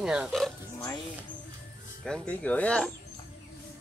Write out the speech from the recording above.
Nha. Mấy? Cái ký rưỡi á.